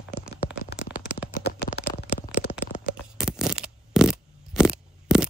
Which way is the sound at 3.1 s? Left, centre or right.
Centre.